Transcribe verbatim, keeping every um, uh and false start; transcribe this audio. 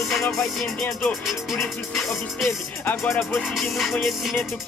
Já não vai entendendo, por isso se absteve. Agora vou seguir no conhecimento.